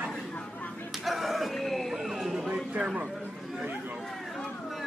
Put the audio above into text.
To the big camera. There you go.